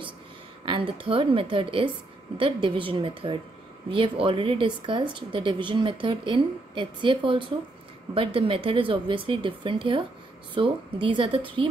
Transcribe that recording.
And the third method is the division method. We have already discussed the division method in HCF also, but the method is obviously different here. So these are the three